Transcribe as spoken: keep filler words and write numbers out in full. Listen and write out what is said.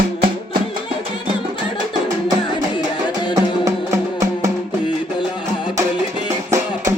పల్లె జనం పడుతున్న నిరతను. పేదల ఆకలి తీర్చ.